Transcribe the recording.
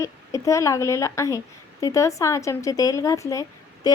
इथं लागलेलं आहे. तिथं 6 चमचे तेल घातले. तेल.